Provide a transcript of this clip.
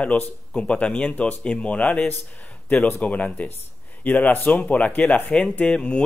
Los comportamientos inmorales de los gobernantes. Y la razón por la que la gente